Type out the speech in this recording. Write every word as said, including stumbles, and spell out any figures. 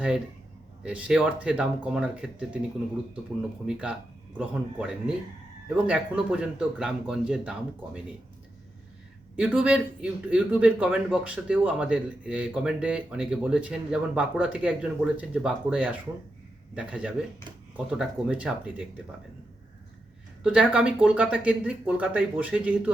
সে অর্থে দাম কমানোর ক্ষেত্রে তিনি কোনো গুরুত্বপূর্ণ ভূমিকা গ্রহণ করেননি এবং এখনও পর্যন্ত গ্রামগঞ্জে দাম কমেনি। ইউটিউবের ইউটিউবের কমেন্ট বক্সতেও আমাদের কমেন্টে অনেকে বলেছেন, যেমন বাঁকুড়া থেকে একজন বলেছেন যে বাঁকুড়ায় আসুন, দেখা যাবে কতটা কমেছে, আপনি দেখতে পাবেন। তো যাই হোক, আমি কলকাতা কেন্দ্রিক, কলকাতায় বসে যেহেতু।